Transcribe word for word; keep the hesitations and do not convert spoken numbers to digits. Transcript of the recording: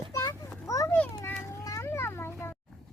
গভীর নাম নামলাম।